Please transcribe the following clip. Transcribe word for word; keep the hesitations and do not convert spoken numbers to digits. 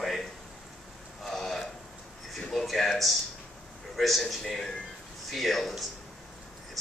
Uh, if you look at reverse engineering field, it's